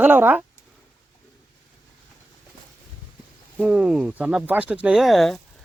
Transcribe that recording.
తగలవరా? సన్న ఫాస్ట్ వచ్చినాయే.